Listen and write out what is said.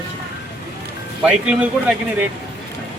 బైకుల మీద కూడా తగ్గినాయి రేట్లు.